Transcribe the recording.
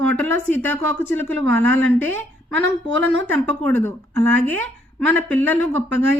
తోటలో సీతాకోకచిలుకలు వాలాలంటే మనం పూలను తెంపకూడదు. అలాగే మన పిల్లలు గొప్పగా.